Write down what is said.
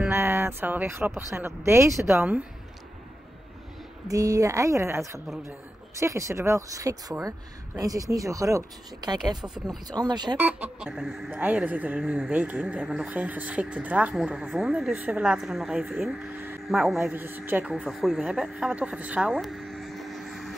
En het zou wel weer grappig zijn dat deze dan die eieren uit gaat broeden. Op zich is ze er wel geschikt voor, alleen ze is niet zo groot. Dus ik kijk even of ik nog iets anders heb. De eieren zitten er nu een week in. We hebben nog geen geschikte draagmoeder gevonden, dus we laten er nog even in. Maar om eventjes te checken hoeveel groei we hebben, gaan we toch even schouwen.